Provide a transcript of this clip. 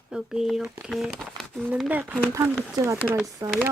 여기 이렇게 있는데 방탄 굿즈가 들어있어요.